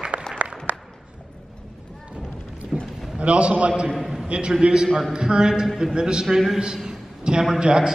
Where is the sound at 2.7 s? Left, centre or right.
Right.